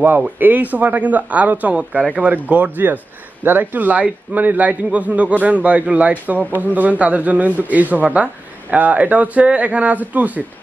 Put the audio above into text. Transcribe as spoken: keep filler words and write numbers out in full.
Wow, এই সোফাটা কিন্তু আরো চমৎকার, একেবারে গর্জিয়াস। যারা একটু লাইট মানে লাইটিং পছন্দ করেন বা একটু লাইট সোফা পছন্দ করেন তাদের জন্য কিন্তু এই সোফাটা। এটা হচ্ছে এখানে আছে টু সিট।